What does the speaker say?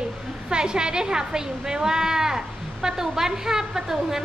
ฝ่ายชายได้ถามฝ่ายหญิงไปว่า ประตู๋บ้านฮับ ประตู๋เฮือน